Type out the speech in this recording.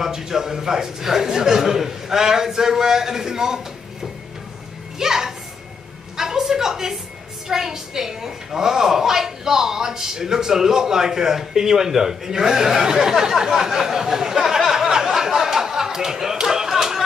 Punch each other in the face. It's great. So, anything more? Yes. I've also got this strange thing. Oh. Quite large. It looks a lot like a innuendo. Innuendo.